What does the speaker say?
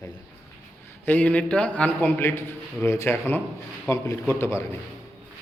এই ইউনিটটা আনকমপ্লিট রয়েছে, এখনও কমপ্লিট করতে পারেনি।